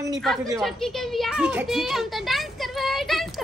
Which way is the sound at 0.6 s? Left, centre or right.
Centre.